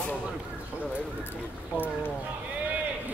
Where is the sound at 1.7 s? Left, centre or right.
Left.